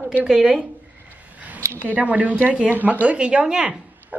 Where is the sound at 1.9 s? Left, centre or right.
Right; by 3.8 s centre.